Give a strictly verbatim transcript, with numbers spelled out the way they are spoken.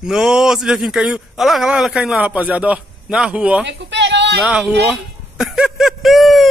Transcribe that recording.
Nossa, Jefinho caiu. Olha lá, olha lá, ela caindo lá, rapaziada, ó. Na rua, ó. Recuperou. Na rua, ó.